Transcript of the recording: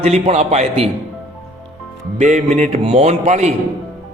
પણ અપાઈ હતી. 2 મિનિટ મૌન પાળી.